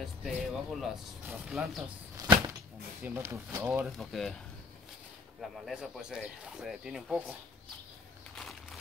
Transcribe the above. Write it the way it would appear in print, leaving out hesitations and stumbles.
Bajo las plantas, donde siembra tus flores, porque la maleza pues se detiene un poco.